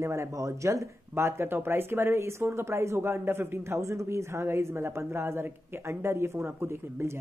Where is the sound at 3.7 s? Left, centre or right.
Right.